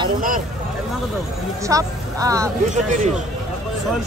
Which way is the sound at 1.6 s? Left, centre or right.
Centre.